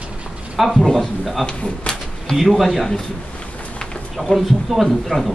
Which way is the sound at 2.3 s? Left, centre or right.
Centre.